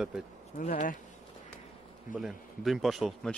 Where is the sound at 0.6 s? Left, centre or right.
Left.